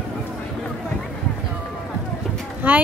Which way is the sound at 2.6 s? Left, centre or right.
Right.